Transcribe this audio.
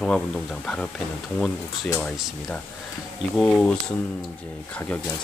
종합운동장 바로 옆에 있는 동원국수에 와 있습니다. 이곳은 이제 가격이 한